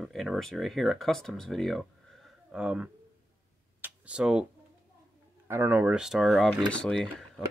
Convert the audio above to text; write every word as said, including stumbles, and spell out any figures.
Anniversary right here, a customs video. Um, so, I don't know where to start, obviously.